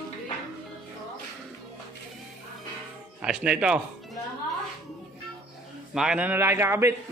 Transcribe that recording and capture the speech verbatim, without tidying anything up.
Ayos na ito. Makina na lang kakabit.